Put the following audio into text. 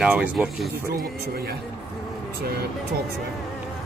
Now he's looking for. Drove up to her, yeah, to talk to her.